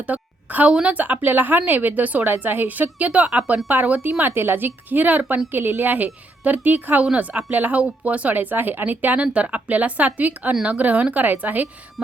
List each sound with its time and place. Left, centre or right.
0.1 s a woman's voice: right